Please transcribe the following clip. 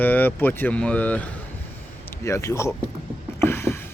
Потім, як його.